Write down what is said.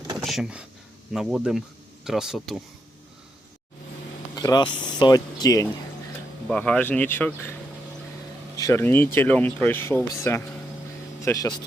В общем, наводим красоту. Красотень. Багажничок. Чернителем пройшовся. Це зараз.